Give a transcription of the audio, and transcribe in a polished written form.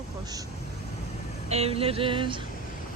Çok hoş. Evleri,